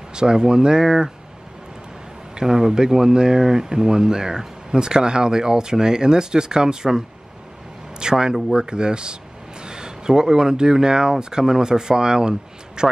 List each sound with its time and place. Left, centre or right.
0.1 s speech: centre
2.3 s speech: centre
8.0 s speech: centre